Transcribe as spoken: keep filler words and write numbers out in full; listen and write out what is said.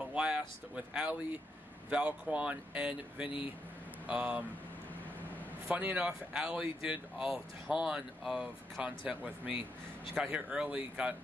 Blast with Ali, Valquan, and Vinny. Um, funny enough, Ali did a ton of content with me. She got here early, got